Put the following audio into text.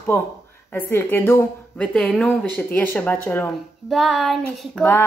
פה. אז תרקדו ותהנו ושתהיה שבת שלום. ביי, נשיקות. ביי.